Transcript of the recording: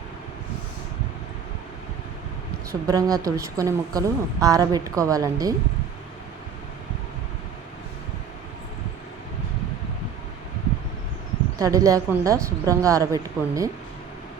శుభ్రంగా తుడుచుకొని ముక్కలు ఆరబెట్టుకోవాలండి. తడి లేకుండా శుభ్రంగా ఆరబెట్టుకోండి.